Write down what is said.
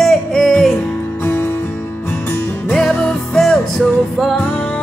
Never felt so far.